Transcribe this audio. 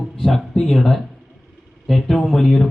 ശക്തിയുടെ ഏറ്റവും വലിയൊരു.